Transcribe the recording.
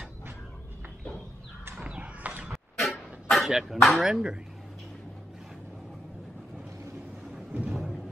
Check on the rendering.